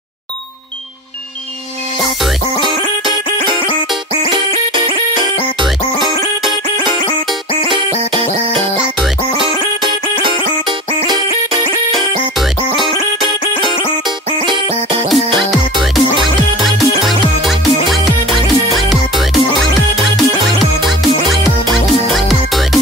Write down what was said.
(no speech)